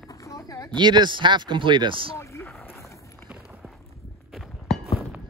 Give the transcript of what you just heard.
Yeetus half completus.